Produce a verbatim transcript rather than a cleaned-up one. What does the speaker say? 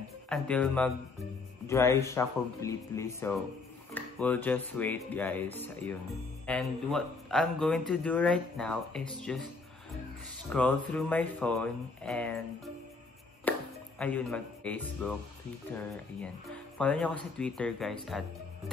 Until mag-dry siya completely. So, we'll just wait, guys. Ayun. And what I'm going to do right now is just scroll through my phone and ayun, mag-Facebook, Twitter, ayan. Follow niyo ako sa Twitter, guys, at